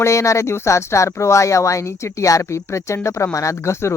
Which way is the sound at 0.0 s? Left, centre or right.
Left.